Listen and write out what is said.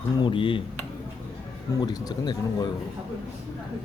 국물이 진짜 끝내주는 거예요.